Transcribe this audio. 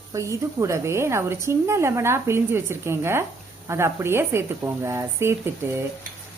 இப்போ இது கூடவே நான் ஒரு சின்ன லெமனாக பிழிஞ்சு வச்சுருக்கேங்க, அதை அப்படியே சேர்த்துக்கோங்க. சேர்த்துட்டு